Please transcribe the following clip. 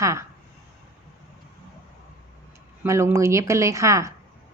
ค่ะ มาลงมือเย็บกันเลยค่ะ